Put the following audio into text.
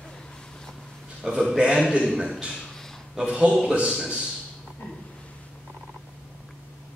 Of abandonment, of hopelessness.